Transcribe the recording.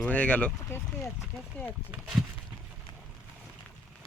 হয়ে গেল। ফেসকে যাচ্ছে, ফেসকে যাচ্ছে।